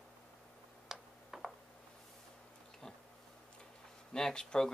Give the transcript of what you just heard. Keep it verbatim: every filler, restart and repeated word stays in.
Okay. Next, program.